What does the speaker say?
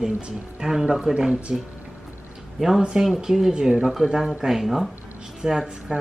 電池、単6電池、4096段階の筆圧。